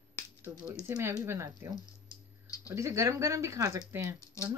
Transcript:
तो वो इसे मैं अभी बनाती हूँ और इसे गरम गरम भी खा सकते हैं। और।